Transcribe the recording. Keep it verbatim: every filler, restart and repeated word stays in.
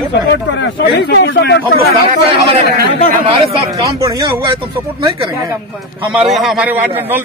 Support कर रहे हैं, सभी को सपोर्ट। हम लोग साथ हैं, हमारे हमारे साथ काम बढ़िया हुआ है तो हम सपोर्ट नहीं करेंगे। हमारे यहाँ हमारे वार्ड में नल।